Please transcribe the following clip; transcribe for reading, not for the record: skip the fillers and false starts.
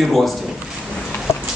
Розділ.